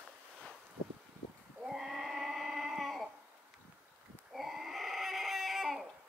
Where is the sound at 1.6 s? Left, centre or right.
Centre.